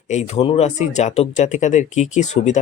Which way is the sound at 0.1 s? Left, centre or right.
Left.